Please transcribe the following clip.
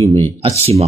में अच्छी।